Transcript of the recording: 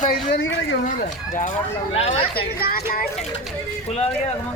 इकडे घेऊन आला. गावात. फुलावर गेला का मग?